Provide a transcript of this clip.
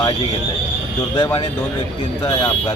काळजी घेत आहे. दुर्दैवाने दोन व्यक्तींचा या अपघात.